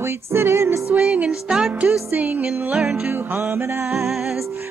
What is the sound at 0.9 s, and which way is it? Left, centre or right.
Music, right.